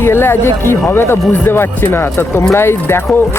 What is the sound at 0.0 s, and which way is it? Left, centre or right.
Speech, left.